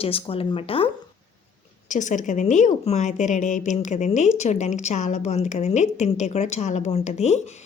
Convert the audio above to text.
చేసుకోవాలన్నమాట. చూసారు కదండి, ఉప్మా అయితే రెడీ అయిపోయింది కదండి. చూడడానికి చాలా బాగుంది కదండి, తింటే కూడా చాలా బాగుంటుంది.